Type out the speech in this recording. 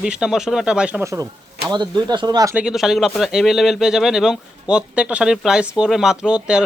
20 নম্বর showroom, একটা 22 নম্বর showroom. আমাদের দুইটা শোরুমে আসলে কিন্তু শাড়িগুলো আপনারা অ্যাভেলেবেল পেয়ে যাবেন এবং প্রত্যেকটা শাড়ির প্রাইস পড়বে মাত্র 13।